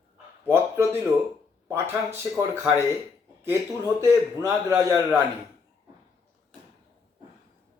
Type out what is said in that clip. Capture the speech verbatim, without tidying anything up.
পত্র দিল পাঠান শেখর খাড়ে, কেতুন হতে ভুনাগ রাজার রানী।